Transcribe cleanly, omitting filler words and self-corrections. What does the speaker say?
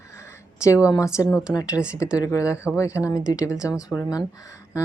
চেউয়া মাছের নতুন একটা রেসিপি তৈরি করে দেখাবো। এখানে আমি 2 টেবিল চামচ পরিমাণ